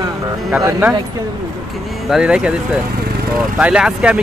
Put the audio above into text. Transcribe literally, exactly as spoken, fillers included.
কাটেন না? দাড়ি রেখে দিচ্ছেন? ও তাইলে আজকে আমি।